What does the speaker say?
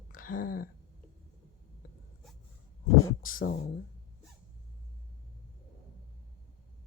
5 62.